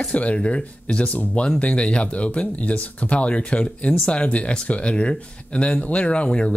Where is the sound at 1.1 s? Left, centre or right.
Left.